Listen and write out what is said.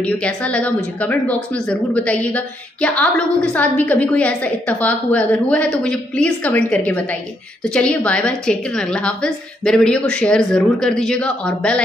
Video कैसा लगा मुझे कमेंट बॉक्स में ज़रूर बताइएगा। क्या आप लोगों के साथ भी कभी कोई ऐसा इत्तेफाक हुआ है? अगर हुआ है तो मुझे प्लीज़ कमेंट करके बताइए। तो चलिए bye bye, take care, अल्लाह हाफिज़। मेरे वीडियो को शेयर ज़रूर कर दीजिएगा और बेल।